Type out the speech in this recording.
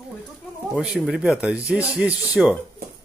В общем, ребята, здесь есть все.